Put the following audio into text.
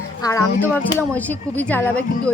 আর আমি তো ভাবছিলাম ঐশী খুবই জ্বালাবে, কিন্তু।